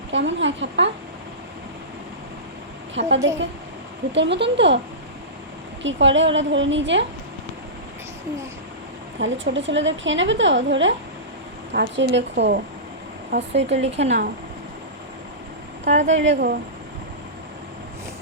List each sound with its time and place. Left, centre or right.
0.1 s a woman's voice: right
2.9 s a woman's voice: right
5.8 s a woman's voice: right
9.1 s a woman's voice: right
13.8 s speech: right
15.8 s a woman's voice: right